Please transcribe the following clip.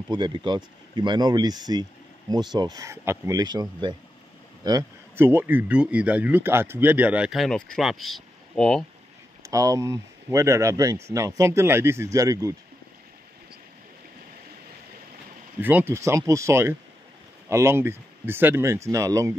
There because you might not really see most of accumulations there. So what you do is that you look at where there are kind of traps or where there are bends. Now, something like this is very good. If you want to sample soil along the sediment now, along